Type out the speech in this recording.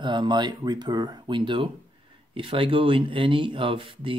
my Reaper window. If I go in any of the